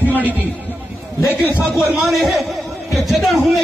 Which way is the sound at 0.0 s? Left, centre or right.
Left.